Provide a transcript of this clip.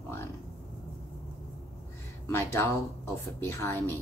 One. My dog over behind me.